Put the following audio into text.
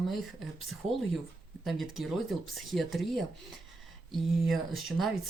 Самих психологів, там є такий розділ "Психіатрія", і що навіть